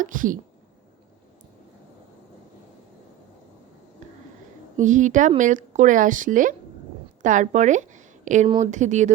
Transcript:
ঘি। ঘিটা মেল্ট করে আসলে তারপরে এর মধ্যে দিয়ে দেবো।